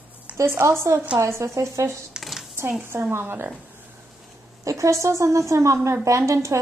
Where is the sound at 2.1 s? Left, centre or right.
Centre.